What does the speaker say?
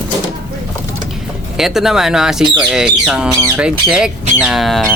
Ito naman mga singko, eh, isang red check na.